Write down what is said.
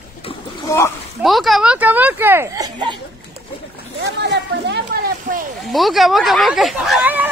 Busca, busca, busque. Démosle pues, démosle pues. Busca, busca, busca.